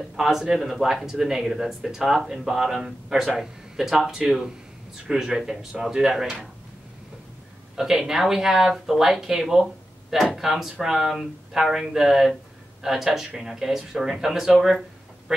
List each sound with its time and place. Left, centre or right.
0.1 s speech: centre
7.7 s speech: centre